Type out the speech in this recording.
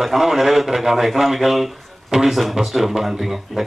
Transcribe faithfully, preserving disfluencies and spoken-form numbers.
கனவு நிறைவேற்றுறதுக்கான எக்கனாமிக்கல் ப்ரொடியூசருக்கு ஃபர்ஸ்ட் ரொம்ப நன்றிங்க. இந்த.